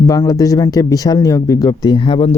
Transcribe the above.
বাংলাদেশ ব্যাংকে বিশাল নিয়োগ বিজ্ঞপ্তি। হ্যাঁ বন্ধু।